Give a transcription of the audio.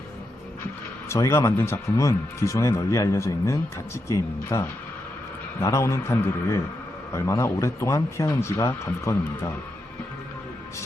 저희가 만든 작품은 기존에 널리 알려져 있는 다찌 게임입니다. 날아오는 탄들을 얼마나 오랫동안 피하는지가 관건입니다.